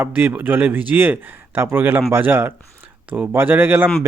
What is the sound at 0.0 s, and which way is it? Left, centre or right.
Speech, right.